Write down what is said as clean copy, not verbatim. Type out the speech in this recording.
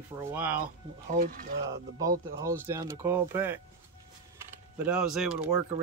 For a while, hold the bolt that holds down the coil pack, but I was able to work around.